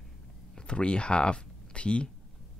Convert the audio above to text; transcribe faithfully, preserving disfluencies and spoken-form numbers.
three half t.